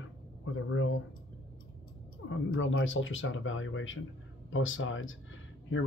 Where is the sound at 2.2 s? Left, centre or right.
Left.